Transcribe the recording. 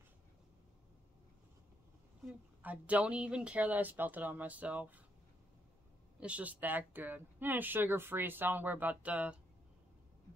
I don't even care that I spelt it on myself. It's just that good. And it's sugar-free, so I don't worry about the